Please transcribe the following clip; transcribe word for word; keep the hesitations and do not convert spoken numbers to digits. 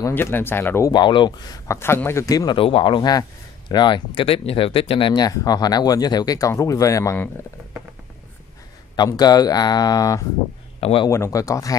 Con vít em xài là đủ bộ luôn, hoặc thân mấy cái kiếm là đủ bộ luôn ha. Rồi cái tiếp giới thiệu tiếp cho anh em nha. Hồi, hồi nãy quên giới thiệu cái con rút vê này bằng động cơ à, động cơ quên động cơ có than.